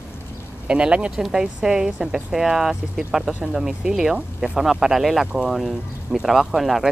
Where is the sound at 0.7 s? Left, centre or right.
Centre.